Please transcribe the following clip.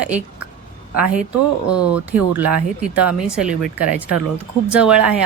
एक आहे तो थेऊरला आहे. तिथं आम्ही सेलिब्रेट करायचं ठरवलं होतं. खूप जवळ आहे.